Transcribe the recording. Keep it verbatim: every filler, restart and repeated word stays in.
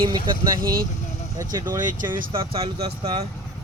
मिटत नाही. याचे डोळे चोवीस तास चालूच असतात.